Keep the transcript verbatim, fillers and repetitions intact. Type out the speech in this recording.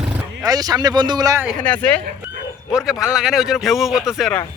এই যে সামনে বন্ধুগুলা এখানে আছে, ওরকে ভালো লাগে না, ওই জন্য ঘেউ ঘেউ করতেছে এরা।